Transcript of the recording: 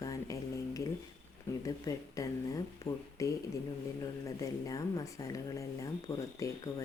അല്ലെങ്കിൽ ഇത് പെട്ടെന്ന് പൊട്ടി ഇതിനുള്ളിലുള്ളതെല്ലാം മസാലകളെല്ലാം പുറത്തേക്ക് വരും.